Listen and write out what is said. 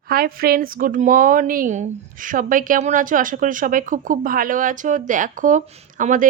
Hi friends, good morning. সবাই কেমন আছো? আশা করি সবাই খুব খুব ভালো আছো। দেখো আমাদের।